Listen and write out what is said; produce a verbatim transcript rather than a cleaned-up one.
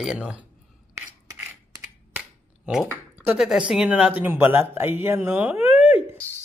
Ayan o. Oh. Ito, tetestingin na natin yung balat. Ayan o. Ay!